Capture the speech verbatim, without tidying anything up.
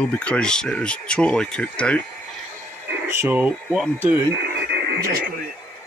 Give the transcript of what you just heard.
Because it was totally cooked out. So what I'm doing, I'm just going to